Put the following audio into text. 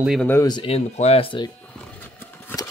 Leaving those in the plastic.